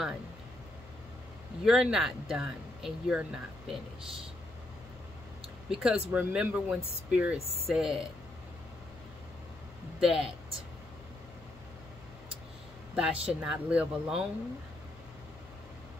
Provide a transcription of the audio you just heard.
You're not done and you're not finished. Because remember when Spirit said that thou should not live alone?